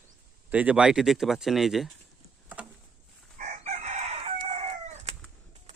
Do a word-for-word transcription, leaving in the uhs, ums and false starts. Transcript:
তো এই যে বাড়িটি দেখতে পাচ্ছেন, এই যে।